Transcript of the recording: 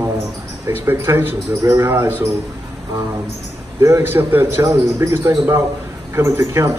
Expectations are very high, so they'll accept that challenge. And the biggest thing about coming to camp